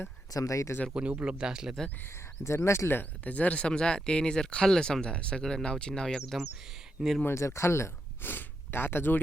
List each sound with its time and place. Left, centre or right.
0.3 s speech: left
0.9 s speech: centre
2.6 s speech: left; by 6.4 s centre
7.3 s speech: left